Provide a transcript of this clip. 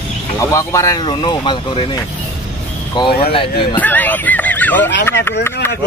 Apa aku marani rono Mas Agung rene? Kok lek duwe masalah pribadi. Oh, anu aku rene, aku.